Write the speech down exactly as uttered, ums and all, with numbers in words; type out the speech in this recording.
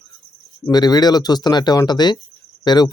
మీరు వీడియోలో చూస్తున్నట్టే ఉంటుంది. పెరుగు.